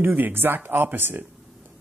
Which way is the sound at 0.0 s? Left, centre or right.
Right.